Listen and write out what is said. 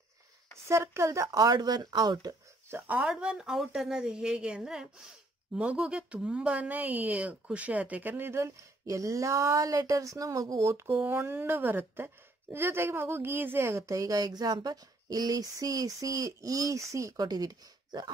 Circle the odd one out. So odd one out ಅನ್ನೋದು ಹೇಗೆ ಅಂದರೆ, ಮಗುಗೆ ತುಂಬಾ ಖುಷಿ ಆಗುತ್ತೆ. ಯಾಕಂದರೆ ಇದರಲ್ಲಿ ಎಲ್ಲ ಲೆಟರ್ಸ್ನು ಮಗು ಓದ್ಕೊಂಡು ಬರುತ್ತೆ, ಜೊತೆಗೆ ಮಗುಗೆ ಈಸಿ ಆಗುತ್ತೆ. ಈಗ ಎಕ್ಸಾಂಪಲ್ ಇಲ್ಲಿ C C E C ಕೊಟ್ಟಿದ್ದೀನಿ. ಸೊ